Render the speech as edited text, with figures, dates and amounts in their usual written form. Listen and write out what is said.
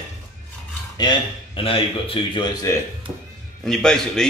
Yeah, and now you've got two joints there. And you basically